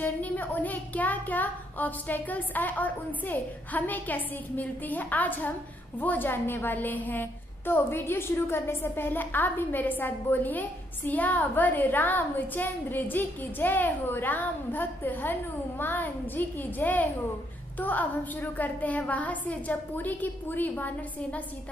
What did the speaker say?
Journey में उन्हें क्या क्या ऑब्स्टेकल्स आए और उनसे हमें क्या सीख मिलती है, आज हम वो जानने वाले हैं। तो वीडियो शुरू करने से पहले आप भी मेरे साथ बोलिए, सियावर रामचंद्र जी की जय हो, राम भक्त हनुमान जी की जय हो। तो अब हम शुरू करते हैं वहां से जब पूरी की पूरी वानर सेना सीता।